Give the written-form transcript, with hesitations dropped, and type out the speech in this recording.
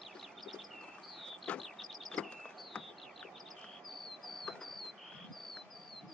(no speech)